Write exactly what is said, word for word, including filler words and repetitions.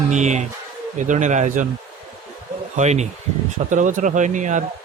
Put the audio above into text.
নিয়ে এ ধরনের আয়োজন হয়নি, সতেরো বছর হয়নি আর।